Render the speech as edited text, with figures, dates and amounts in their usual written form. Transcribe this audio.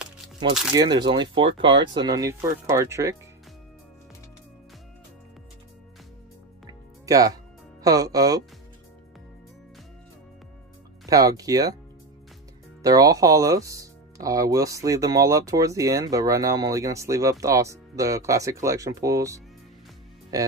Once again, there's only 4 cards, so no need for a card trick. Got Ho-Oh, Palkia. They're all holos. I will sleeve them all up towards the end, but right now I'm only going to sleeve up the Classic Collection pulls. And